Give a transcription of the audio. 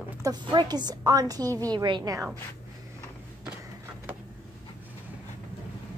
The frick is on TV right now?